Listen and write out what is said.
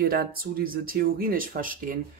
Wir dazu diese Theorie nicht verstehen.